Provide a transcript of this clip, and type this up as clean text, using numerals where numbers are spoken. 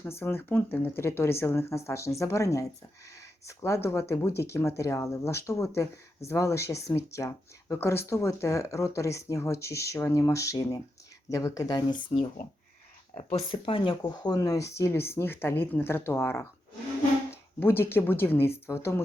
Населених пунктів на території зелених насаджень забороняється складувати будь-які матеріали, влаштовувати звалище сміття, використовувати ротори снігоочищувальні машини для викидання снігу, посипання кухонною сіллю сніг та лід на тротуарах, будь-яке будівництво, в тому